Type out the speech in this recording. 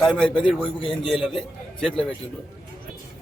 Time అయిపోయింది, పోయి ఏం చేయలేదు, చేతిలో పెట్టిండ్రు.